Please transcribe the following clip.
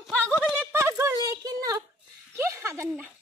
Pagole pagole kina. Ki hagan na.